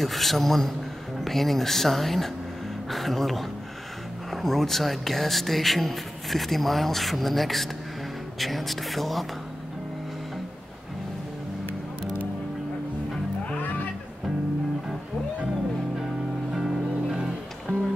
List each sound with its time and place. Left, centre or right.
0.0 s speech: centre
13.6 s music: left
16.5 s music: centre
17.7 s music: left